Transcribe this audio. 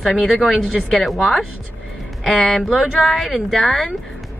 So I'm either going to just get it washed and blow dried and done,